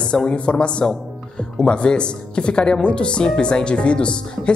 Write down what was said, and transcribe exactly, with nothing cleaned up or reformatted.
E informação, uma vez que ficaria muito simples a indivíduos.